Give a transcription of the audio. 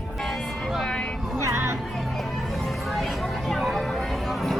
Yeah.